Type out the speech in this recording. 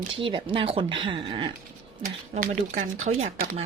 ที่แบบน่าค้นหา นะเรามาดูกันเขาอยากกลับมา